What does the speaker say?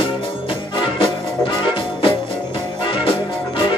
(no speech)